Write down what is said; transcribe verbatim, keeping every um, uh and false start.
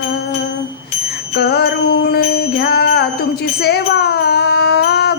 करून घ्या तुमची सेवा.